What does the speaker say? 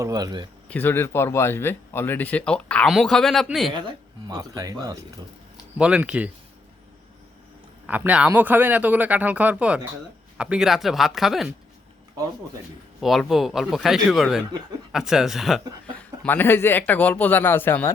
পর্ব আসবে। খিচুড়ির পর্ব আসবে অলরেডি। সে ও আমও খাবেন আপনি? মাথায় নষ্ট। বলেন কি, আপনি আমও খাবেন এতগুলো কাঁঠাল খাওয়ার পর? আপনি কি রাত্রে ভাত খাবেন? অল্প অল্প অল্প খাই শুরু করবেন। আচ্ছা আচ্ছা, মানে ওই যে একটা গল্প জানা আছে আমার।